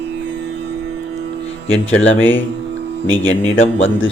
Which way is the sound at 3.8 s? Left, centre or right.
Left.